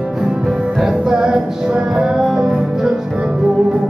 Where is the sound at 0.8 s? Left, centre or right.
Centre.